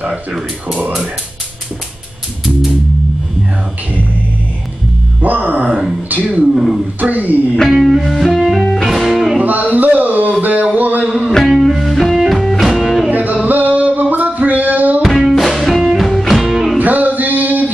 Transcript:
Dr. Record. Okay. 1, 2, 3. Well, I love that woman, 'cause I love her with a thrill. 'Cause if